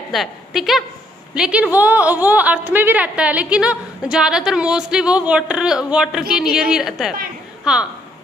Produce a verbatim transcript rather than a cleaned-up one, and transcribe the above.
है, ठीक है। लेकिन वो वो अर्थ में भी रहता है, लेकिन ज्यादातर मोस्टली वो वाटर वाटर के नियर ही रहता है। हाँ।